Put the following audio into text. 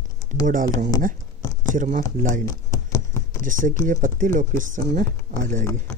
वो डाल रहा हूँ मैं चिरमा लाइन, जिससे कि ये पत्ती लोकेशन में आ जाएगी।